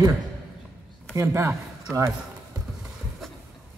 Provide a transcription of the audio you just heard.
Here. Hand back, drive.